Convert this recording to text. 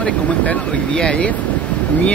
¿Cómo están? Hoy día es